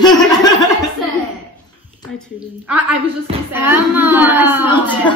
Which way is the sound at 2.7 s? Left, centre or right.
Right.